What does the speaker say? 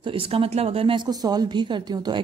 तो इसका मतलब अगर मैं इसको सॉल्व भी करती हूँ तो।